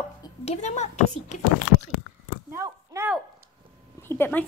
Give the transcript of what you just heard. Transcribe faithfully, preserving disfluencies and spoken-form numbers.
Give them a kissy. Give them a kissy. No, no. He bit my